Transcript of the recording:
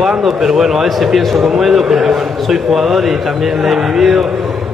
Jugando, pero bueno, a veces pienso como ellos porque bueno, soy jugador y también he vivido.